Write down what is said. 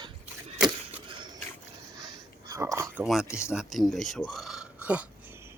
Oh, kamatis natin, guys. Oh.